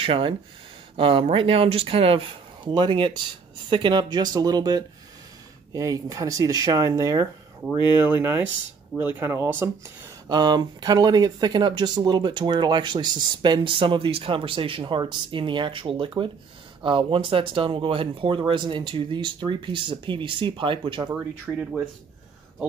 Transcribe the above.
Shine. Right now I'm just kind of letting it thicken up just a little bit. Yeah, you can kind of see the shine there. Really nice. Really kind of awesome. Kind of letting it thicken up just a little bit to where it'll actually suspend some of these conversation hearts in the actual liquid. Once that's done, we'll go ahead and pour the resin into these three pieces of PVC pipe, which I've already treated with a